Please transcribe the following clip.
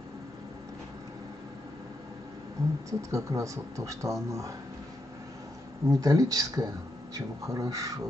Вот тут как раз вот то, что оно металлическое, чем хорошо.